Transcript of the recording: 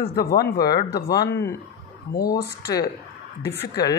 Is the one word, the one most difficult.